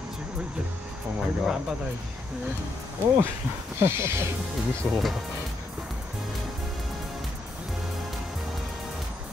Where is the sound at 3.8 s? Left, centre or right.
Right.